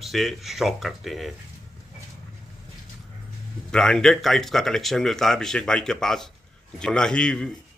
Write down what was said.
से शौक करते हैं। ब्रांडेड काइट्स का कलेक्शन मिलता है अभिषेक भाई के पास, ना ही।